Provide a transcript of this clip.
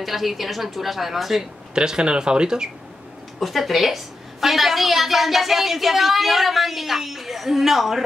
Las ediciones son chulas, además. Sí. ¿Tres géneros favoritos? ¿Usted tres? Fantasía, ciencia ficción y romántica. No,